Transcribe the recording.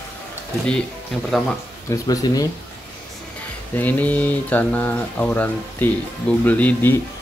Jadi yang pertama di sebelah sini, yang ini Channa Auranti, gue beli di